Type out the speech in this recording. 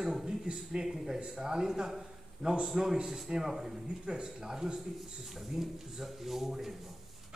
V obliki spletnega iskalnika na osnovi sistema preveritve skladnosti sestavin z EU uredbo.